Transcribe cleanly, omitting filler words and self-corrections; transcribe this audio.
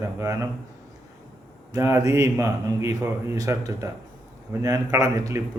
കാരണം ജാതി എയിമാ നമുക്ക് ഈ ഷർട്ട് ഇട്ടാൽ. അപ്പം ഞാൻ കളഞ്ഞിട്ടില്ല. ഇപ്പോഴും.